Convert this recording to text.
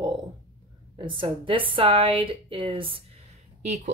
And so this side is equal.